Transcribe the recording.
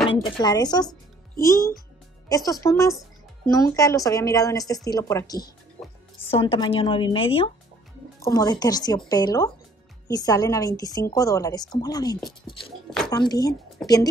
Flar esos. Y estos Pumas nunca los había mirado en este estilo por aquí. Son tamaño 9,5, como de terciopelo, y salen a $25. ¿Cómo la ven? Están bien, bien.